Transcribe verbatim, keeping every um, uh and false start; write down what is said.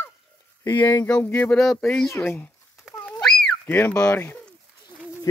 He ain't gonna give it up easily. Get him, buddy.